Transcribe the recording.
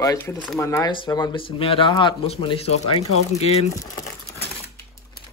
Weil ich finde es immer nice, wenn man ein bisschen mehr da hat, muss man nicht so oft einkaufen gehen.